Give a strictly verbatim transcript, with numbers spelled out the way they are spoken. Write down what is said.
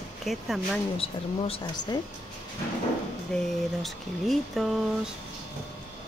Qué tamaños hermosas, ¿eh? De dos kilitos.